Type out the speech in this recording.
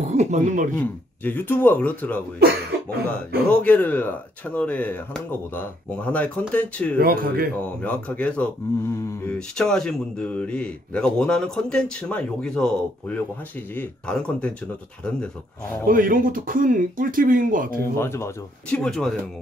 그건 맞는 말이죠. 이제 유튜브가 그렇더라고요. 이제 뭔가 여러 개를 채널에 하는 것보다 뭔가 하나의 컨텐츠를 명확하게. 명확하게 해서 그 시청하신 분들이 내가 원하는 컨텐츠만 여기서 보려고 하시지 다른 컨텐츠는 또 다른 데서 저는 이런 것도 큰 꿀팁인 것 같아요. 맞아, 맞아. 팁을 줘야 되는.